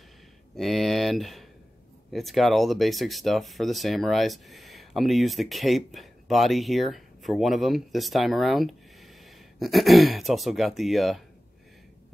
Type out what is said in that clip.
And it's got all the basic stuff for the samurais. I'm going to use the cape body here for one of them this time around. It's also got the